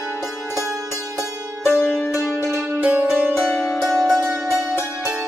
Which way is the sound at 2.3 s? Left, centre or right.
Right.